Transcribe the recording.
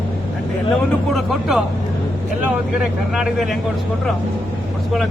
ಅಂತ ಎಲ್ಲವನ್ನೂ ಕೂಡ ಕೊಟ್ಟು ಎಲ್ಲ ಒಂದ್ ಕಡೆ ಕರ್ನಾಟಕದಲ್ಲಿ ಹೆಂಗೆ ಹೊಡ್ಸ್ಕೊಟ್ರು ಹೊಡ್ಸ್ಕೊಳ್ಳೋಕೆ.